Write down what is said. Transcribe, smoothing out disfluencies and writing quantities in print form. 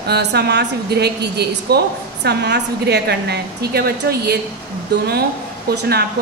समास विग्रह कीजिए, इसको समास विग्रह करना है। ठीक है बच्चों, ये दोनों क्वेश्चन आपको।